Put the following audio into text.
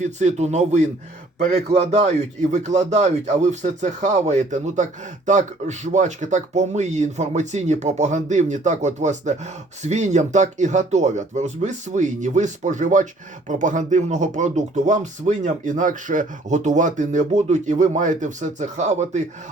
Дефіциту новин перекладають і викладають, а ви все це хаваєте. Ну так жвачки, так помиї інформаційні, пропагандивні, так от власне свиням так і готовять. Ви свині, ви споживач пропагандивного продукту. Вам свиням інакше готувати не будуть, і ви маєте все це хавати.